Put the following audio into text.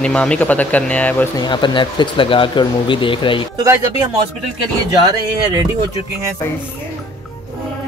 मामी का पता करने आया, वो उसने यहाँ पर नेटफ्लिक्स लगा के और मूवी देख रही। तो गाइस अभी हम हॉस्पिटल के लिए जा रहे हैं, रेडी हो चुके हैं।